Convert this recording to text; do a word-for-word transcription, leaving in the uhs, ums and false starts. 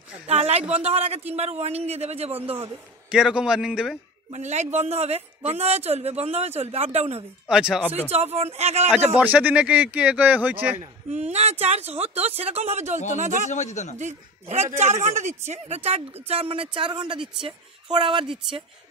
আর light বন্ধ হওয়ার আগে তিনবার ওয়ার্নিং দিয়ে দেবে যে বন্ধ হবে। কিরকম ওয়ার্নিং দেবে? মানে লাইট বন্ধ হবে, বন্ধ হয়ে চলবে, বন্ধ হয়ে চলবে, আপ ডাউন হবে। আচ্ছা, up switch off on এক। আচ্ছা, বর্ষা দিনে কি কি হয়েছে? না, চার্জ হতো সেরকম ভাবে জ্বলতো না, ধরো দি- এটা চার ঘন্টা দিচ্ছে, এটা চার চার মানে চার ঘন্টা দিচ্ছে, ফোর আওয়ার দিচ্ছে।